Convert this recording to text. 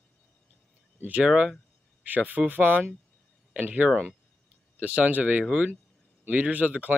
Jerah, Shephuphan, and Hiram, the sons of Ehud, leaders of the clan.